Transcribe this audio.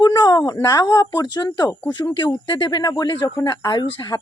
পূর্ণ না হওয়া পর্যন্ত কুসুমকে উঠতে দেবে না বলে যখন আয়ুষ হাত